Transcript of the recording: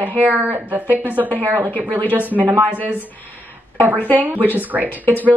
The hair, the thickness of the hair, like it really just minimizes everything, which is great. It's really